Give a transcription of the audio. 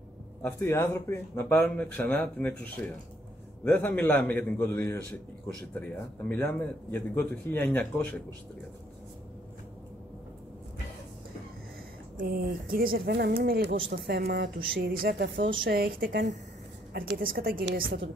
Αυτοί οι άνθρωποι να πάρουν ξανά την εξουσία. Δεν θα μιλάμε για την Κω του 2023, θα μιλάμε για την Κω του 1923. Κύριε Ζερβέ, να μείνουμε λίγο στο θέμα του ΣΥΡΙΖΑ, καθώς έχετε κάνει αρκετές καταγγελίες στα τοπικά.